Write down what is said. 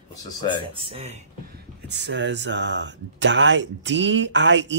What's it say? What's that say? It says D-I-E.